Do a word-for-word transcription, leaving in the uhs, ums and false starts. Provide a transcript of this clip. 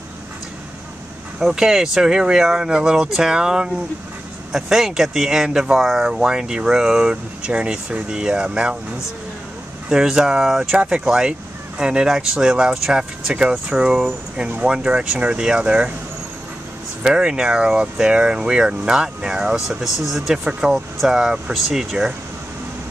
Okay, so here we are in a little town, I think at the end of our windy road journey through the uh, mountains. There's a traffic light, and it actually allows traffic to go through in one direction or the other. It's very narrow up there, and we are not narrow, so this is a difficult uh, procedure.